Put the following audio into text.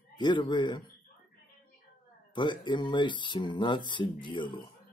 Первое по МС-17 делу.